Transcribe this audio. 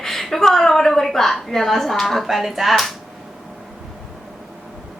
ทุกคนเรามาดูกันดีกว่าอย่ารอช้า ไปเลยจ้า